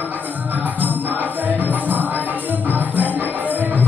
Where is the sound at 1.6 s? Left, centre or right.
Right.